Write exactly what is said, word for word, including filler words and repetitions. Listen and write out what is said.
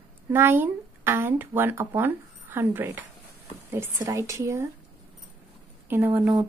nine and one upon hundred. Let's write here in our note.